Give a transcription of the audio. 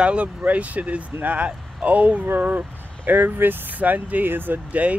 Celebration is not over. Every Sunday is a day.